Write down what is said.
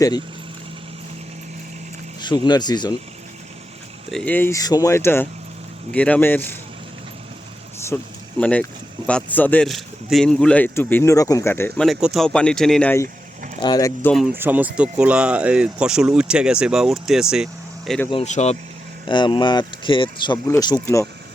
তারিখ, শুকনার সিজন। তো এই সময়টা গ্রামের মানে বাচ্চাদের দিনগুলো একটু ভিন্ন রকম কাটে। মানে কোথাও পানি টেনি নাই, আর একদম সমস্ত কোলা ফসল উঠে গেছে বা উঠতে আছে, এরকম সব মাঠ ক্ষেত সবগুলো শুকনো।